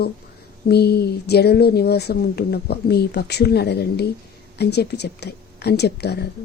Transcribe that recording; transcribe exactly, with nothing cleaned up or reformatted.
మీ జడలో నివాసం ఉంటున్న మీ పక్షులను అడగండి అని చెప్పి చెప్తాయి అని చెప్తారు.